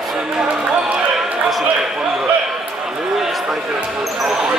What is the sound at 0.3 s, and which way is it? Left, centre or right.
Speech, centre.